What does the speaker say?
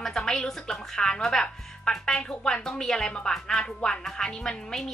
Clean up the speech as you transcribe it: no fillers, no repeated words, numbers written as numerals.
มันจะไม่รู้สึกรำคาญว่าแบบปัดแป้งทุกวันต้องมีอะไรมาบาดหน้าทุกวันนะคะนี่มันไม่มี